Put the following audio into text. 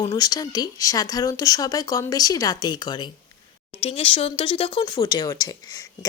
অনুষ্ঠানটি সাধারণত সবাই কম বেশি রাতেই করে। লাইটিংয়ের সৌন্দর্য তখন ফুটে ওঠে।